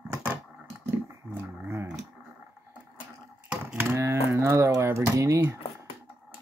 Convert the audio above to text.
All right. And another Lamborghini.